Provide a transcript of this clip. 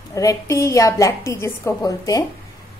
Red T या black T जिसको बोलते हैं।